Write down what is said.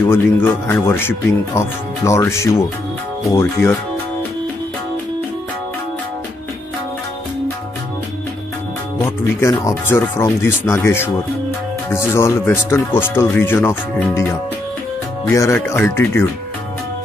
Shivalinga and worshipping of Lord Shiva over here. What we can observe from this Nageshwar, this is all western coastal region of India. We are at altitude.